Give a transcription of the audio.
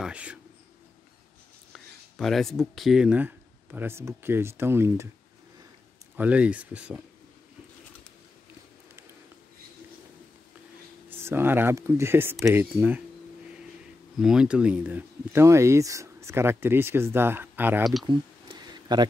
Baixo. Parece buquê, né? Parece buquê de tão lindo. Olha isso, pessoal. São arábico de respeito, né? Muito linda. Então é isso. As características da Arabicum.